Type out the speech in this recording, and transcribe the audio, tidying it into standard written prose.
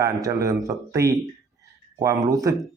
การเจริญสติ ความรู้สึก